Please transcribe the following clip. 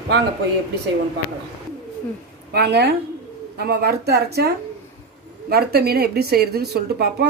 வாங்க போய் எப்படி செய்வோம்னு பார்க்கலாம். வாங்க நம்ம வறுத்து அரைச்சா வறுத்த மீனை எப்படி செய்யறதுன்னு சொல்லிட்டு பார்ப்போம்.